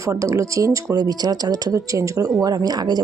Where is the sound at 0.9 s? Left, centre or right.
Right.